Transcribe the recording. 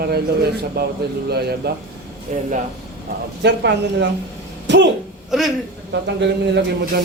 Relo sa bawat lulaya ba? Ela. Sir, paano na lang? Puh! Tatanggalin mo, nilagay mo dyan.